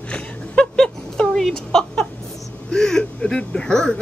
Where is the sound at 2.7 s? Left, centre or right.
Centre.